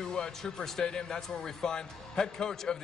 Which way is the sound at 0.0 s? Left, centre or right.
Centre.